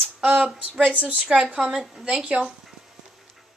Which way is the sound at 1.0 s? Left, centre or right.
Right.